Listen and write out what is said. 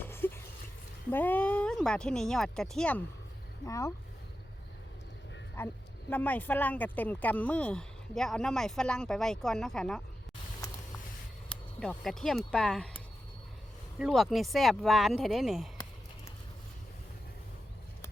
เบิ่งบาดที่นี่ยอดกระเทียม เอา อันหน่อไม้ฝรั่งก็เต็มกำมือ เดี๋ยวเอาหน่อไม้ฝรั่งไปไว้ก่อนเนาะค่ะเนาะ ดอกกระเทียมป่า ลวกนี่แซ่บหวานแท้เด้นี่